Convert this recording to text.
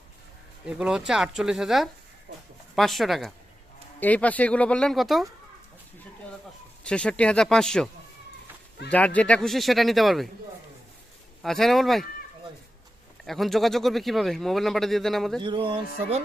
এগুলো হচ্ছে 48,500 টাকা। এই পাশে এগুলো বললেন কত? 66,500। যার যেটা খুশি সেটা নিতে পারবে। আচ্ছা এনামুল ভাই, এখন যোগাযোগ করবে কিভাবে? মোবাইল নাম্বারটা দিয়ে দেন আমাদের। 017।